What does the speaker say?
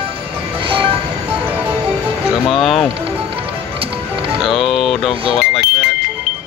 Come on. No, don't go out like that.